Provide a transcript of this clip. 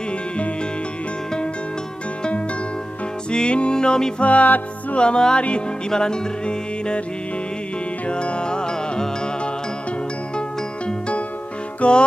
Se non mi faccio amare i malandrineria.